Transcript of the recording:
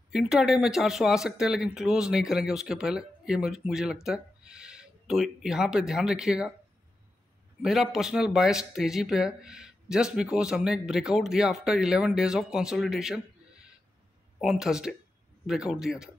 Intraday में 400 आ सकते हैं, लेकिन क्लोज नहीं करेंगे उसके पहले, ये मुझे लगता है। तो यहाँ पे ध्यान रखिएगा, मेरा पर्सनल बायस तेज़ी पे है, जस्ट because हमने एक ब्रेकआउट दिया after 11 days of consolidation on Thursday breakout दिया था।